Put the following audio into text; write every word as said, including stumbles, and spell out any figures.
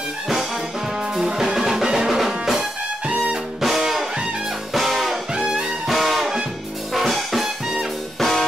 (no speech)